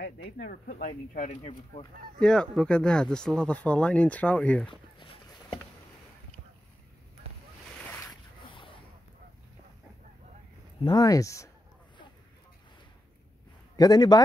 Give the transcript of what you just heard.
They've never put lightning trout in here before. Yeah, look at that. There's a lot of lightning trout here. Nice. Got any bite?